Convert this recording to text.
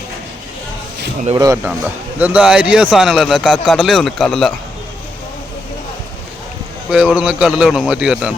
അല്ല, ഇവിടെ കട്ടാണ്ടോ. ഇതെന്താ അരിയ സാധനങ്ങളുണ്ട്, കടലയുണ്ട്, കടല. ഇപ്പോൾ ഇവിടെ നിന്ന് കടല വേണം മാറ്റി കെട്ടാണ്ട്.